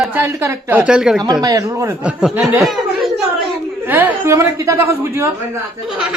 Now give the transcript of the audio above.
Child character. ও, child character. আমার মায়ের role করে তো। নেন রে। হ্যাঁ, তুই আমার কিতা দেখোস ভিডিও?